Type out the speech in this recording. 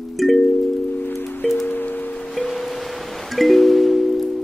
(no speech)